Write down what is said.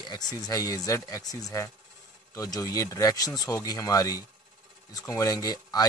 Axis है, ये Z axis है। तो जो ये डायरेक्शंस होगी हमारी, इसको बोलेंगे।